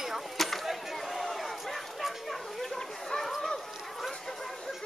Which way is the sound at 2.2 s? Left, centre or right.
Centre.